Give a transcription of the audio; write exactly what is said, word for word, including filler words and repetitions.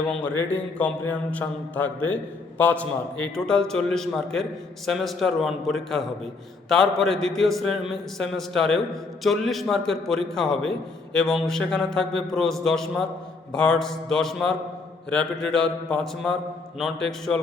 এবং reading comprehension থাকবে পাঁচ মার্ক। এই টোটাল চল্লিশ মার্কের সেমেস্টার ওয়ান পরীক্ষা হবে। তারপরে দ্বিতীয় সেমেস্টারেও চল্লিশ মার্কের পরীক্ষা হবে এবং সেখানে থাকবে প্রোজ দশ মার্ক, ভার্স দশ mark, rapid reader পাঁচ মার্ক, নন টেক্সচুয়াল।